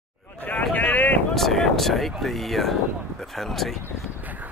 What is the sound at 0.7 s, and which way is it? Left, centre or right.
Wind noise, left.